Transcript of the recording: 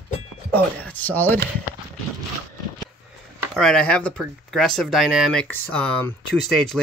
Oh yeah, it's solid. All right, I have the Progressive Dynamics two-stage lid.